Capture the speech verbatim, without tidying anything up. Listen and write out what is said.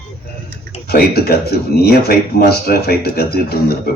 Fight கற்று, நீயே fight மாஸ்டராக fight கற்றுக்கிட்டு இருந்திருப்ப.